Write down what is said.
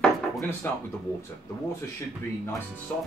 We're going to start with the water. The water should be nice and soft.